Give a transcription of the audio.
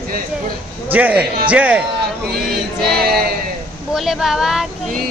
जय जय। भोले बाबा की।